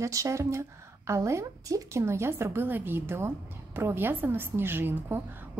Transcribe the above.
Для червня, але тільки-но я зробила відео про в'язану сніжинку.